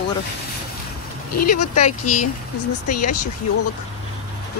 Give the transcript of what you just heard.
Или вот такие из настоящих елок.